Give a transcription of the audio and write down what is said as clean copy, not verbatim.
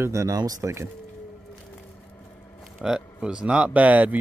Than I was thinking. That was not bad.